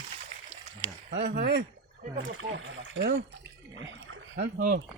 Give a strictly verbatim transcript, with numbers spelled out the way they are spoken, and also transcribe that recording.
เฮ้ยเฮ้ยเร็วฮัลโหล